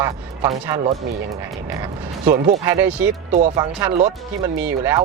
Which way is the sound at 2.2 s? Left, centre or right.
Centre.